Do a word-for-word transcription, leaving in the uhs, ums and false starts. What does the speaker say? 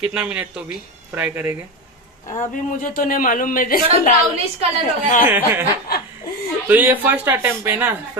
कितना मिनट तो भी फ्राई करेंगे? अभी मुझे तो नहीं मालूम, मैं थोड़ा ब्राउनिश कलर हो गया। तो ये फर्स्ट अटेम्प्ट है ना।